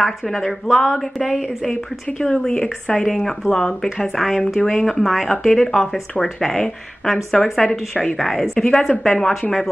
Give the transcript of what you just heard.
Back to another vlog. Today is a particularly exciting vlog because I am doing my updated office tour today, and I'm so excited to show you guys. If you guys have been watching my